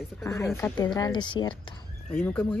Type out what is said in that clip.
Ajá, en Catedral, es cierto. Ahí nunca hemos ido.